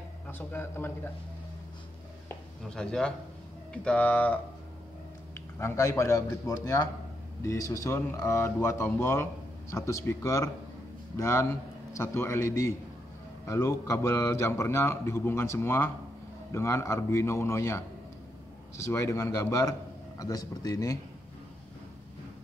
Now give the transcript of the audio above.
Langsung ke teman kita. Langsung saja kita rangkai pada breadboardnya, disusun dua tombol, satu speaker, dan satu LED. Lalu kabel jumpernya dihubungkan semua dengan Arduino Uno-nya. Sesuai dengan gambar ada seperti ini.